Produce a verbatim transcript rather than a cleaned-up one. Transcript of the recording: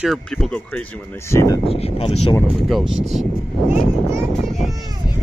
Here, people go crazy when they see them, so you should probably show one of the ghosts.